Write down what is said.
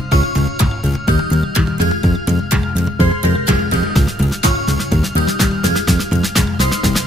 (no speech)